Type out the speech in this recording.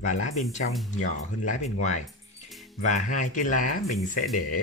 Và lá bên trong nhỏ hơn lá bên ngoài. Và hai cái lá mình sẽ để.